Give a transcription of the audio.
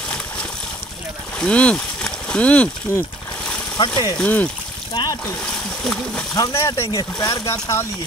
हटे। कहाँ हटे? हम नहीं हटेंगे, पैर गाथा लिए।